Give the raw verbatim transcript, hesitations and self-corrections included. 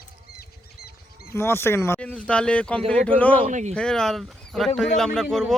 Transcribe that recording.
ন সেকেন্ড তাহলে কমপ্লিট হলো। ফের আর আরেকটা রিল আমরা করবো।